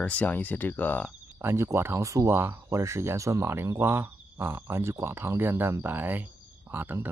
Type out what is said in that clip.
像一些这个氨基寡糖素啊，或者是盐酸马林瓜啊、氨基寡糖链蛋白啊等等。